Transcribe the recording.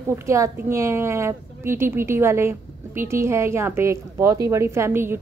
उठ के आती हैं पीटी वाले, पीटी है यहाँ पे एक बहुत ही बड़ी फैमिली।